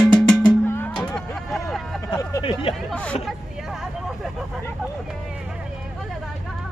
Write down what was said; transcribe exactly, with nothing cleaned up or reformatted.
多謝大家。